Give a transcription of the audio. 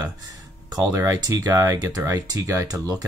Call their IT guy, get their IT guy to look